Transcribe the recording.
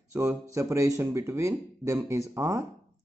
So separation between them is R.